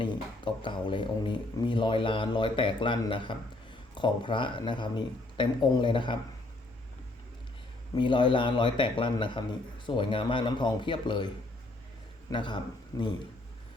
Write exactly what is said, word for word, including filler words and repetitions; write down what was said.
นี่เก่าๆเลยองค์นี้มีรอยลานรอยแตกลั่นนะครับ ของพระนะครับนี่เต็มองค์เลยนะครับ มีรอยลานรอยแตกลั่นนะครับนี่สวยงามมากน้ำทองเพียบเลย นะครับ นี่